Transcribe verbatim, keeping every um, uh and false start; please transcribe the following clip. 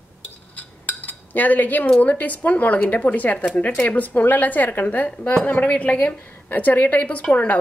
ഞാൻ അതിലേക്ക് മൂന്ന് ടീസ്പൂൺ മുളകിന്റെ പൊടി ചേർത്തിട്ടുണ്ട്. ടേബിൾ സ്പൂണിലല്ല ചേർക്കണത്. ഇപ്പോൾ നമ്മുടെ വീട്ടിലേക്ക് ചെറിയ ടൈപ്പ് സ്പൂൺ ഉണ്ടാവും.